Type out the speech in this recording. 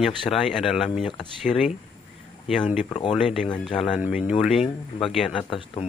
Minyak serai adalah minyak atsiri yang diperoleh dengan jalan menyuling bagian atas tumbuhan.